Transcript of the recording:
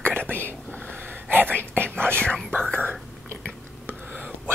Gonna be having a mushroom burger.